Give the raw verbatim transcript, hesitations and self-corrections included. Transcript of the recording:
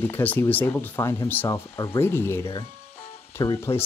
Because he was able to find himself a radiator to replace.